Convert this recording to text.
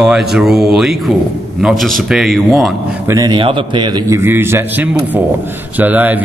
Sides are all equal, not just the pair you want, but any other pair that you've used that symbol for. So they've